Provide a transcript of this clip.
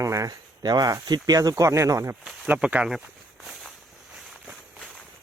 นะแต่ว่าคิดเปียสุกก้อนแน่นอนครับ รับประกันครับ